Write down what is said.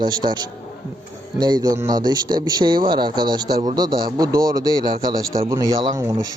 Arkadaşlar. Neydi onun adı? İşte bir şey var arkadaşlar burada da. Bu doğru değil arkadaşlar. Bunu yalan konuşuyor.